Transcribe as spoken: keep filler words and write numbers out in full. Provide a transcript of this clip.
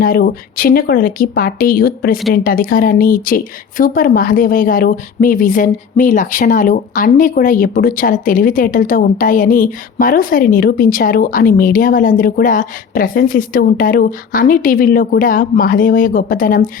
చిన్న కొడలకి party youth president అధికారాన్ని ఇచ్చి, సూపర్ మహదేవయ్య గారు, మీ విజన్, మీ లక్షణాలు అన్నీ కూడా ఎప్పుడూ చాలా తెలివితేటలతో ఉంటాయని మరోసారి నిరూపించారు అని మీడియా వాళ్ళందరూ కూడా ప్రశంసిస్తూ ఉంటారు. అన్ని టీవీల్లో కూడా మహదేవయ్య గొప్పతనం.